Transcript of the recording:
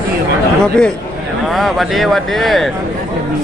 ครับพี่ อ๋อหวัดดีหวัดดี